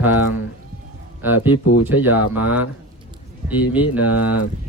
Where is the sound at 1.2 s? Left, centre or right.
Centre.